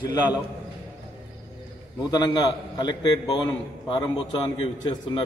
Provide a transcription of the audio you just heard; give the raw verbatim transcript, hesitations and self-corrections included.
జిల్లాలో నూతనంగా కలెక్టరేట్ భవనం ప్రారంభోత్సవానికి విచ్చేస్తున్న.